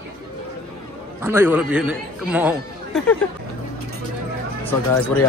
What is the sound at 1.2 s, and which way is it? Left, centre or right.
Speech, centre.